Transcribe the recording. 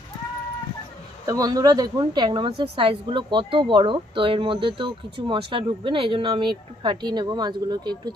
তো বন্ধুরা দেখুন ট্যাংরা মাছের সাইজগুলো কত বড়। তো এর মধ্যে তো কিছু মশলা ঢুকবে না, এই জন্য আমি একটু ফাটিয়ে নেব মাছগুলোকে, একটু।